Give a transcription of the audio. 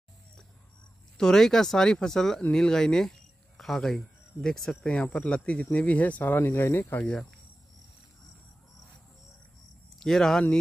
तोरई का सारी फसल नीलगाय ने खा गई। देख सकते हैं यहाँ पर लत्ती जितनी भी है सारा नीलगाय ने खा गया। ये रहा।